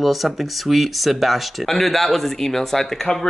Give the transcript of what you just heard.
A little something sweet, Sebastian. Under that was his email, so I had to cover